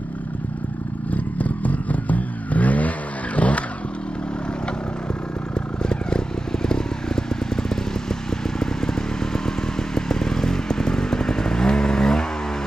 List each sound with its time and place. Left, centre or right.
1.1 s vehicle: left
5.8 s vehicle: left
9.9 s vehicle: centre